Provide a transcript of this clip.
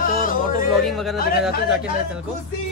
और मोटो ब्लॉगिंग वगैरह देखना चाहते हो जाके मेरे चैनल को।